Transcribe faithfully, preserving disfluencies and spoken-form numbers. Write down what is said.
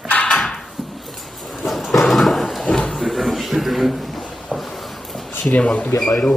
She didn't want it to get light over.